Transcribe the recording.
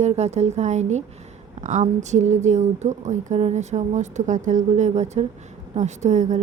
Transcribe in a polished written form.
আর কাঁঠাল খায়নি, আম ছিল যেহেতু, ওই কারণে সমস্ত কাঁঠালগুলো এবছর নষ্ট হয়ে গেল।